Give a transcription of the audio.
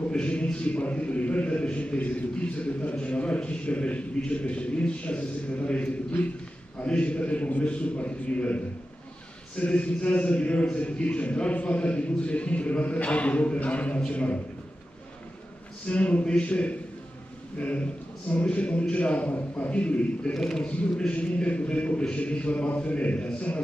Președinții Partidului Verde, președinte executiv, secretar general, 15 vicepreședinți, 6 secretari executivi, aleși de către Congresul Partidului Verde. Se desființează Biroul Executiv Central, toate atribuțiile fiind preluate de Biroul Permanent Național. Se înlocuiește conducerea partidului de către un singur președinte cu doi copreședinți bărbat-femeie. De asemenea,